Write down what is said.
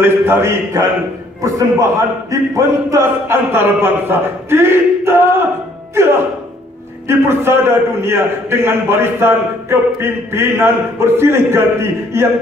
Melestarikan persembahan di pentas antarabangsa. Kita gah di persada dunia dengan barisan kepimpinan bersilih ganti yang